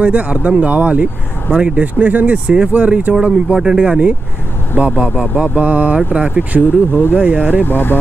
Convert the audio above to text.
అయితే అర్థం కావాలి. మనకి డెస్టినేషన్కి సేఫ్గా రీచ్ అవ్వడం ఇంపార్టెంట్. కానీ బాబా బాబా బా ట్రాఫిక్ షురు హోగా యారే బాబా.